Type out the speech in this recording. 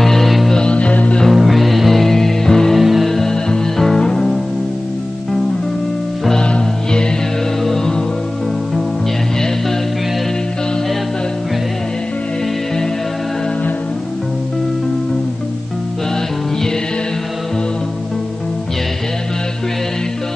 Hypocrite. Fuck you, you hypocritical hypocrite. Fuck you, you hypocritical.